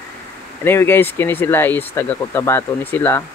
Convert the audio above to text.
Anyway guys, kini sila is taga Cotabato ni sila.